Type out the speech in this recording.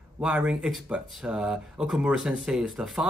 Wiring expert. Okumura Sensei is the father.